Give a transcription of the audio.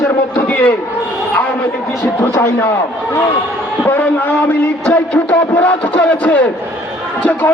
মধ্য দিয়ে আওয়ামী লীগ নিষিদ্ধ চাই না, বরং আওয়ামী লীগ যে কৃত অপরাধ করেছে, যে।